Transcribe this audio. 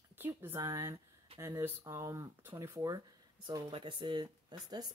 Cute design, and it's 24. So like I said, that's